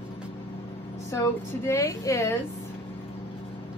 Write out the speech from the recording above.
So today is